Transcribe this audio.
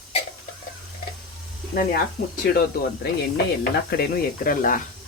ನಾನು ಯಾಕೆ ಮುಚ್ಚಿಡೋದು ಅಂದರೆ ಎಣ್ಣೆ ಎಲ್ಲ ಕಡೆನೂ ಎಗ್ರಲ್ಲ.